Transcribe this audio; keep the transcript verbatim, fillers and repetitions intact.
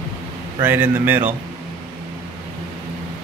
Right in the middle.